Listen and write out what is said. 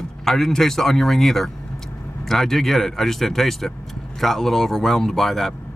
I didn't taste the onion ring either. And I did get it. I just didn't taste it. Got a little overwhelmed by that.